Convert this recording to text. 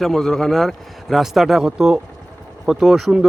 মজরখানার রাস্তাটা কত কত সুন্দর।